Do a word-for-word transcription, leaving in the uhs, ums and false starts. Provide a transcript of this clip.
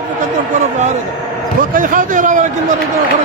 مقدم كرة في العارضة، باقي خطيرة ولكن مرة أخرى.